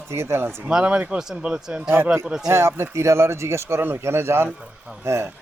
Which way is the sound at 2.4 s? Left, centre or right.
Right.